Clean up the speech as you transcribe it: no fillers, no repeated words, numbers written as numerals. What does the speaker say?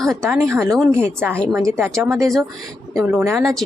हाताने हलवून घ्यायचं आहे, म्हणजे त्याच्यामध्ये जो लोण्याला.